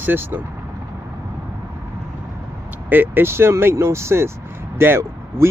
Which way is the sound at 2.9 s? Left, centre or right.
Right.